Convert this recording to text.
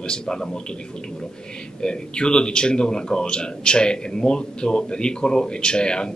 Si parla molto di futuro. Chiudo dicendo una cosa: c'è molto pericolo e c'è anche